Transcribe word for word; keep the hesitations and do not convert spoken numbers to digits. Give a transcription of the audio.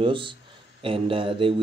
And uh, they will.